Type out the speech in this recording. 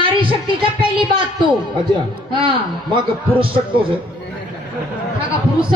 नारी शक्ति छे पहली बात तो। अच्छा। हाँ। मां के पुरुष शक्ति छे। थाका पुरुष।